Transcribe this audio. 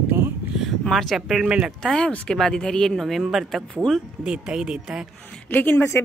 हैं। मार्च अप्रैल में लगता है, उसके बाद इधर ये नवंबर तक फूल देता ही देता है। लेकिन बस।